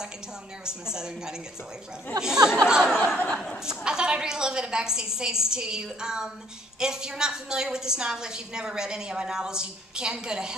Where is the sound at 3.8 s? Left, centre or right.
Centre.